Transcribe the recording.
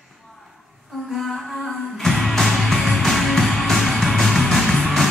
Oh God.